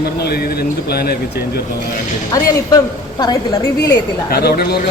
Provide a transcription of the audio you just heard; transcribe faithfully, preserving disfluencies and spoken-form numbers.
എന്നുള്ള രീതിയിൽ എന്ത് പ്ലാനായിരിക്കും ചേഞ്ച് വരുത്താൻ? അത് ഞാൻ ഇപ്പം പറയത്തില്ല, റിവീൽ ചെയ്യത്തില്ല. കാരണം അവിടെയുള്ളവർക്ക്.